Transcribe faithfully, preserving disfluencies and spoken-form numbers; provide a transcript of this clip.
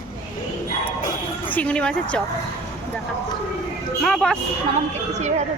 চিংড়ি মাছের চপ দেখাচ্ছি। মা বস, মামাকে একটু।